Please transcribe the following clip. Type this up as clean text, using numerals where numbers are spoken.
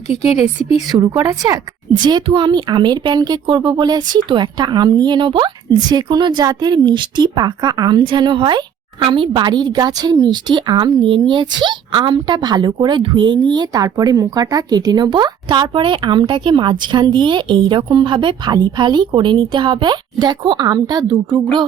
কেকের রেসিপি শুরু করা যাক। যেহেতু আমি আমের প্যানকেক করব বলেছি, তো একটা আম নিয়ে নেব। যে কোনো জাতের মিষ্টি পাকা আম যেন হয়। আমি বাড়ির গাছের মিষ্টি আম নিয়ে নিয়েছি। আমটা ভালো করে ধুয়ে নিয়ে তারপরে মোকাটা কেটে নেব। তারপরে আমটাকে মাঝখান দিয়ে এইরকমভাবে ফালি ফালি করে নিতে হবে। দেখো, আমটা দুটুকরো।